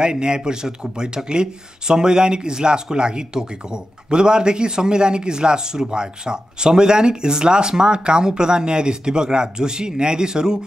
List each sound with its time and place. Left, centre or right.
0.0 s speech: right